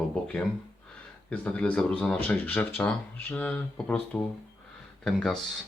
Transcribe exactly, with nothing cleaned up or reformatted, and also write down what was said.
Bokiem. Jest na tyle zabrudzona część grzewcza, że po prostu ten gaz.